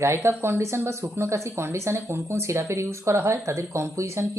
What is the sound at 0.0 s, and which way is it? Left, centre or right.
Speech, right.